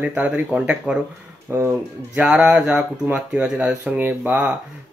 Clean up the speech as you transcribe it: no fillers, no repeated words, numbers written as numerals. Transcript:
তাড়াতাড়ি কন্ট্যাক্ট করো, যারা যা কুটুম আত্মীয় আছে তাদের সঙ্গে বা।